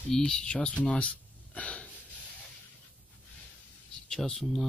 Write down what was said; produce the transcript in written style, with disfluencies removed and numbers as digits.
И сейчас у нас